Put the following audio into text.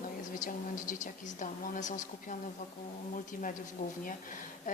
Jest wyciągnąć dzieciaki z domu. One są skupione wokół multimediów głównie.